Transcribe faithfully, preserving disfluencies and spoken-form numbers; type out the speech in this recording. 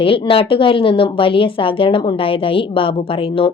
നാട്ടുകാരിൽ നിന്നും വലിയ സഹകരണം ഉണ്ടായതായി ബാബു പറയുന്നു.